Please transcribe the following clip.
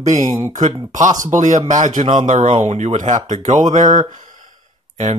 Being couldn't possibly imagine on their own. You would have to go there and